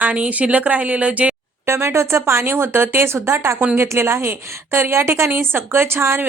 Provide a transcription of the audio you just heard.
आणि शिल्लक राहिलेलं जे टोमॅटोचं पाणी होतं ते सुद्धा टाकून घेतलेलं आहे. तर या ठिकाणी सगळं छान.